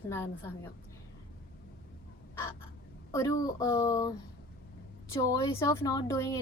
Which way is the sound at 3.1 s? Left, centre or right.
Centre.